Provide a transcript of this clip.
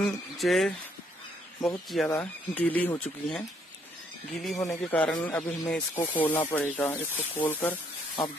ये बहुत ज़्यादा गीली हो चुकी हैं। गीली होने के कारण अभी हमें इसको खोलना पड़ेगा। इसको खोलकर आप।